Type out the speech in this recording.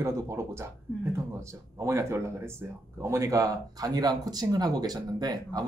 라도 벌어보자 했던 거죠. 어머니한테 연락을 했어요. 그 어머니가 강의랑 코칭을 하고 계셨는데.